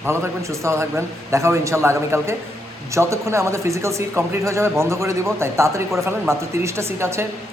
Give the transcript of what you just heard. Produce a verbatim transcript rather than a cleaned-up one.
ভালো থাকবেন, সুস্থ থাকবেন। দেখা হবে ইনশাল্লাহ আগামীকালকে। যতক্ষণে আমাদের physical seat complete হয়ে যাবে, বন্ধ করে দিব, তাই তাড়াতাড়ি করে ফেলেন। মাত্র তিরিশটা সিট আছে।